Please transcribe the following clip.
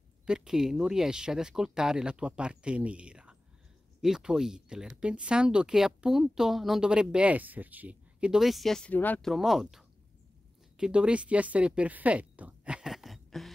Perché non riesci ad ascoltare la tua parte nera, il tuo Hitler, pensando che appunto non dovrebbe esserci, che dovresti essere in un altro modo, che dovresti essere perfetto.